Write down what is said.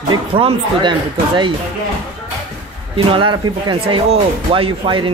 Big props to them because they, you know, a lot of people can say, oh, why you fighting?